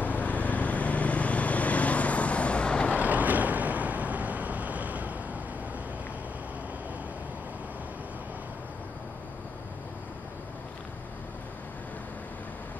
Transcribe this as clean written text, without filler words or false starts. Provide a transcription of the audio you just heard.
(no speech)